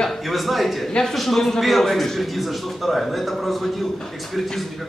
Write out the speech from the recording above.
И вы знаете, что Я всё, что мне нужно было первая услышать. Экспертиза, что вторая. Но это производил экспертизу.